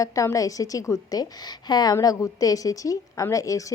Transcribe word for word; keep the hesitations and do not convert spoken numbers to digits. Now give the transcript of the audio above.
একটা আমরা এসেছি ঘুরতে। হ্যাঁ, আমরা ঘুরতে এসেছি। আমরা এসে।